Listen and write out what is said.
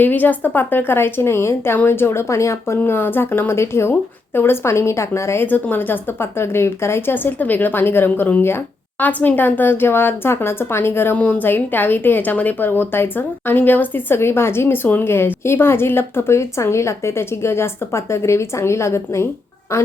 Gravy जास्त पातळ करायची नाही आहे, त्यामुळे जेवढं पाणी आपण झाकणामध्ये ठेवू तेवढंच पाणी मी टाकणार आहे. जर तुम्हाला जास्त पातळ ग्रेव्ही करायची असेल तर वेगळं पाणी गरम करून घ्या. 5 मिनिटांनंतर जेव्हा झाकणाचं पाणी गरम होऊन जाईल त्यावेळी ते ह्याच्यामध्ये ओतायचं आणि व्यवस्थित सगळी भाजी मिसळून घ्यायची. ही भाजी लपथपीत चांगली लागते, त्याची जास्त पातळ ग्रेव्ही चांगली लागत नाही. आणि